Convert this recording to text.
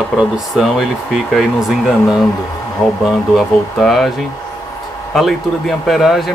Produção, ele fica aí nos enganando, roubando a voltagem. A leitura de amperagem é